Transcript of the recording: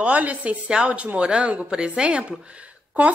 Óleo essencial de morango, por exemplo, com